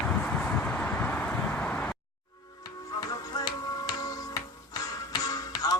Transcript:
From the place.